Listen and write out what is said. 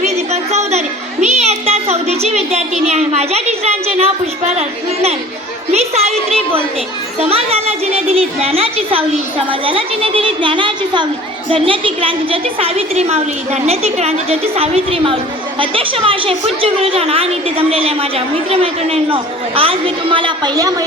मी दीपक चौधरी. मी इयत्ता चौथीची विद्यार्थिनी आहे. माझ्या टीचरांचे नाव पुष्पा राजपूत मॅम. मी सावित्री बोलते. समाजाला जिने दिली ज्ञानाची सावली, समाजाला जिने दिली ज्ञानाची सावली, धन्य ती क्रांती ज्योती सावित्री माऊली, धन्य ती क्रांती ज्योती सावित्री माऊली. अध्यक्ष महाशय, पूज्य गुरुजन आणि इथे जमलेल्या माझ्या मित्रमैत्रिणींनो, आज मी तुम्हाला पहिल्या महिला.